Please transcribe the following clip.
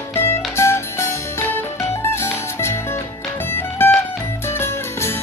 (no speech)